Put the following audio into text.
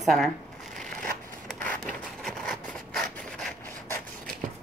Center.